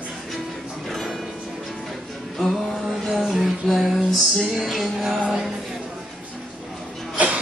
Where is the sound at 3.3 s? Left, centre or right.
Centre.